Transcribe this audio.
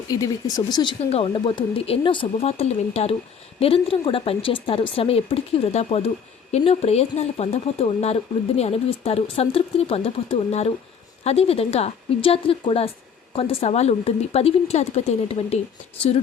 ఇది మీకు శుభసూచకంగా ఉండబోతుంది. ఎన్నో శుభవార్తలు వింటారు. నిరంతరం కూడా పనిచేస్తారు. శ్రమ ఎప్పటికీ వృధా పోదు. ఎన్నో ప్రయోజనాలు పొందబోతూ ఉన్నారు. వృద్ధిని అనుభవిస్తారు. సంతృప్తిని పొందబోతూ ఉన్నారు. అదేవిధంగా విద్యార్థులకు కూడా కొంత సవాలు ఉంటుంది. పది ఇంట్ల అధిపతి అయినటువంటి సూర్యుడు.